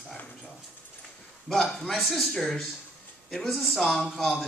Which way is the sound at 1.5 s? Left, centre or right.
Centre.